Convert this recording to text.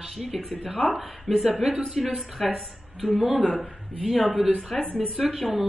Etc. Mais ça peut être aussi le stress. Tout le monde vit un peu de stress, mais ceux qui en ont